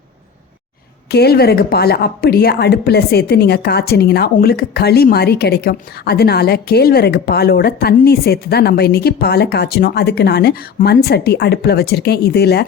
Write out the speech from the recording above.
கேழ்வரகு பாலை அப்படியே அடுப்பில் சேர்த்து நீங்கள் காய்ச்சினிங்கன்னா உங்களுக்கு களி மாதிரி கிடைக்கும். அதனால கேழ்வரகு பாலோட தண்ணி சேர்த்து தான் நம்ம இன்றைக்கி பாலை காய்ச்சணும். அதுக்கு நான் மண் சட்டி அடுப்பில் வச்சுருக்கேன். இதில்